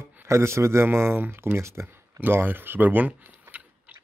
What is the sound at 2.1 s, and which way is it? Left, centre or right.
Speech, right.